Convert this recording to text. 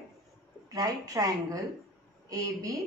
Right triangle AB.